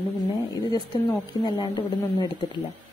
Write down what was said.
പിന്നെ ഇത് ജസ്റ്റ് ഒന്ന് നോക്കിന്നല്ലാണ്ട് ഇവിടെ നിന്നൊന്നും എടുത്തിട്ടില്ല.